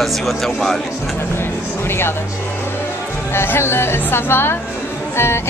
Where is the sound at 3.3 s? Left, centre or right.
Left.